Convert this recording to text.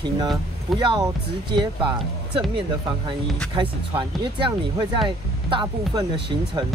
呢，不要直接把正面的防寒衣开始穿，因为这样你会在大部分的行程。